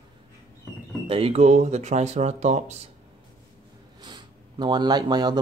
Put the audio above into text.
There you go, the Triceratops. Now, unlike my other